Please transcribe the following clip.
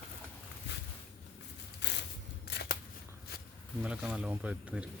ഇന്നലൊക്കെ നല്ലോണം പഴുത്തിരിക്കും.